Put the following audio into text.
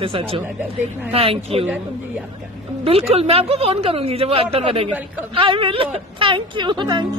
सच हो। देखना है। Thank you. तो मुझे याद करना। बिल्कुल, मैं आपको फोन करूंगी जब वो एक्टर बनेंगे। I will. Thank you, thank you.